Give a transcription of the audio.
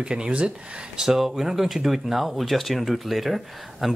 You can use it. So we're not going to do it now, we'll just do it later. I'm